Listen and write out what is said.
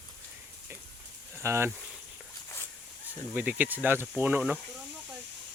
An. Dumidikit sa dahon sa puno, no?